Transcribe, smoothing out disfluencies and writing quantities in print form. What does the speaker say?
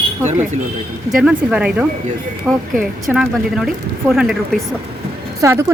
German silver item. German silver ಇದು? S. Okay, ಚೆನ್ನಾಗಿ ಬಂದಿದೆ ನೋಡಿ, 400 ರುಪೀಸು. ಸೊ ಅದಕ್ಕೂ.